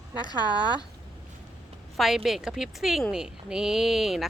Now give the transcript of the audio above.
นะคะ ไฟเบรกกระพริบซิ่งนี่นี่นะ